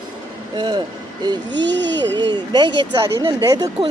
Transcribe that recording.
이 4개짜리는 레드콘.